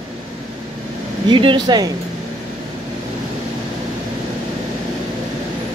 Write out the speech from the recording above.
You do the same.